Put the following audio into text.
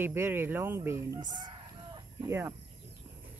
Very long beans. Yep.